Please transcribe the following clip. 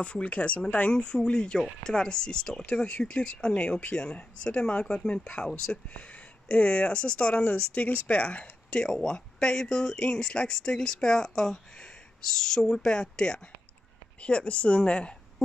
Fuglekasser, men der er ingen fugle i år. Det var der sidste år. Det var hyggeligt og nervepirrende, så det er meget godt med en pause. Og så står der noget stikkelsbær derovre bagved, en slags stikkelsbær og solbær der. Her ved siden af.